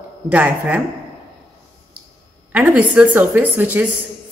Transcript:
Diaphragm and a visceral surface which is